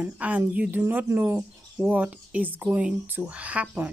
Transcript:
And you do not know what is going to happen.